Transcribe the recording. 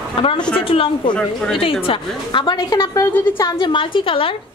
আবার অনেক কিছু একটু লং করবে, এটা ইচ্ছা। আবার এখানে আপনারা যদি চান যে মাল্টি কালার।